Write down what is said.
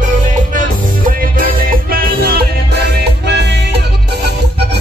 Problema, no hay problema, no hay problema.